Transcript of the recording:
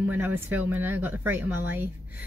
When I was filming, I got the fright of my life.